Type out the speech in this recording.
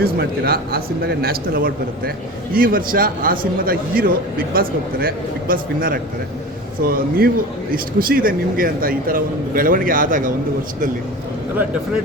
Release ಮಾಡ್ತೀರಾ, ಆ ಸಿನಿಮಾಗೆ ನ್ಯಾಷನಲ್ ಅವಾರ್ಡ್ ಬರುತ್ತೆ. ಈ ವರ್ಷ ಆ ಸಿನಿಮಾದ ಹೀರೋ ಬಿಗ್ ಬಾಸ್ಗೆ ಹೋಗ್ತಾರೆ, big boss winner ಆಗ್ತಾರೆ. ಸೊ ನೀವು ಎಷ್ಟು ಖುಷಿ ಇದೆ ನಿಮಗೆ ಅಂತ ಈ ಥರ ಒಂದು ಬೆಳವಣಿಗೆ ಆದಾಗ ಒಂದು ವರ್ಷದಲ್ಲಿ? ಅಲ್ಲ, ಡೆಫಿನೆಟ್ಲಿ.